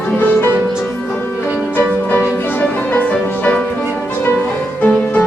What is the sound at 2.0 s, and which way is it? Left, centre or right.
Music, left.